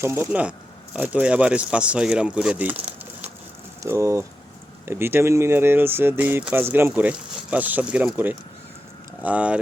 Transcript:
সম্ভব না, হয়তো এভারেজ 5-6 গ্রাম করে দিই। তো ভিটামিন মিনারেলস দিই 5 গ্রাম করে, 5-7 গ্রাম করে। আর